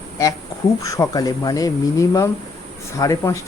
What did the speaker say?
এক খুব সকালে, মানে মিনিমাম 5:30।